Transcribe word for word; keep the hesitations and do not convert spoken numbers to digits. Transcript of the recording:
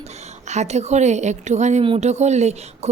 হাতে করে একটুখানি মুঠো করলে খুব।